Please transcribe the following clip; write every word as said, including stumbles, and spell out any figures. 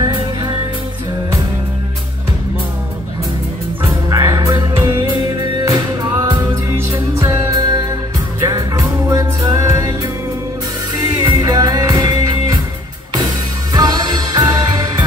ให้เธอ แต่วันนี้เรื่องราวที่ฉันเจอ อยากรู้ว่าเธออยู่ที่ใด